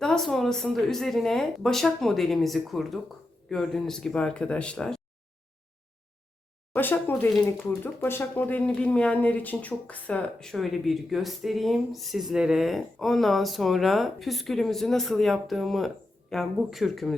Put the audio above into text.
Daha sonrasında üzerine başak modelimizi kurduk. Gördüğünüz gibi arkadaşlar. Başak modelini kurduk. Başak modelini bilmeyenler için çok kısa şöyle bir göstereyim sizlere. Ondan sonra püskülümüzü nasıl yaptığımı, yani bu kürkümüzü.